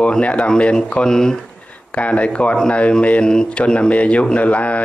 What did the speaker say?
អ្នកដែលមានគុណ ការដែលគាត់នៅមានជនមាយុនៅឡើយ។